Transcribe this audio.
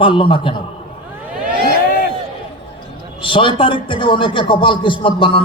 পারল না কেন? 6 তারিখ থেকে অনেকে কপাল কিসমত বানানো।